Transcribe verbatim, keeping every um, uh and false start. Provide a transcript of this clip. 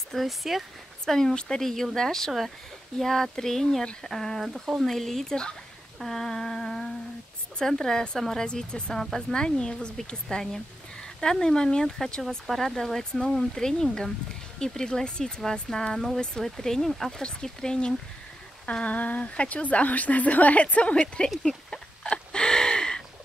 Приветствую всех! С вами Муштари Юлдашева. Я тренер, духовный лидер Центра саморазвития самопознания в Узбекистане. В данный момент хочу вас порадовать новым тренингом и пригласить вас на новый свой тренинг, авторский тренинг. «Хочу замуж» называется мой тренинг.